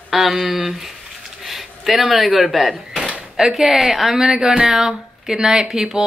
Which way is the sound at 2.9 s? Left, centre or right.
Right.